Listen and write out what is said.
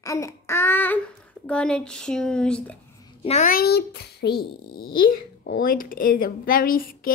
And I'm gonna choose 93. Oh, it is a very scary.